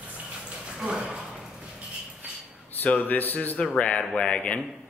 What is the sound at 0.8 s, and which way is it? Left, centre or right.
Speech, centre.